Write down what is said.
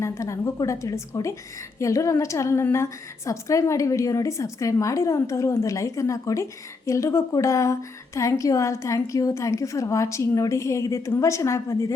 ಅಂತ ನನಗೂ ಕೂಡ ತಿಳಿಸ್ಕೊಡಿ. ಎಲ್ಲರೂ ನನ್ನ ಚಾನಲನ್ನು ಸಬ್ಸ್ಕ್ರೈಬ್ ಮಾಡಿ ವಿಡಿಯೋ ನೋಡಿ. ಸಬ್ಸ್ಕ್ರೈಬ್ ಮಾಡಿರೋ ಅಂಥವ್ರು ಒಂದು ಲೈಕನ್ನು ಕೊಡಿ. ಎಲ್ರಿಗೂ ಕೂಡ thank you all, thank you, thank you for watching. ನೋಡಿ ಹೇಗಿದೆ, ತುಂಬ ಚೆನ್ನಾಗಿ ಬಂದಿದೆ.